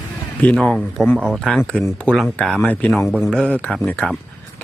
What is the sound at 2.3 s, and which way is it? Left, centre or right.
A man's voice, centre.